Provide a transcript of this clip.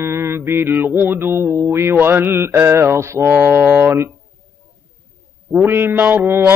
بِالْغُدُوِّ وَالْآصَالِ. قُلْ مَن.